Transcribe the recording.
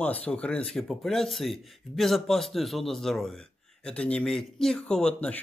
Массу украинской популяции в безопасную зону здоровья. Это не имеет никакого отношения.